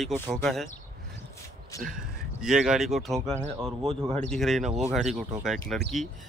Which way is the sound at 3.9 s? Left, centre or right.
Right.